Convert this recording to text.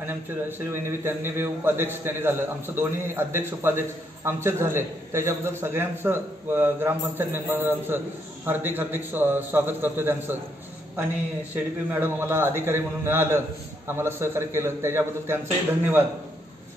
आणि आमचे राजश्री वहिनी बी त्यांनी बी उपाध्यक्ष त्यांनी झालं. आमचं दोन्ही अध्यक्ष उपाध्यक्ष आमचेच झाले. त्याच्याबद्दल सगळ्यांचं ग्रामपंचायत मेंबरांचं हार्दिक हार्दिक स्वागत करतो त्यांचं. आणि CDP madam आम्हाला अधिकारी म्हणून मिळालं, आम्हाला सहकार्य केलं, त्याच्याबद्दल त्यांचंही धन्यवाद.